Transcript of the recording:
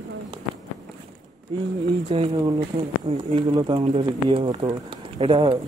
এই জায়গাগুলোতে, এইগুলোতে আমাদের ইয়ে হতো। এটা।